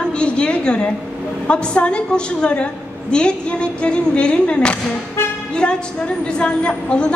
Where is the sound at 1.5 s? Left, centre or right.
Centre.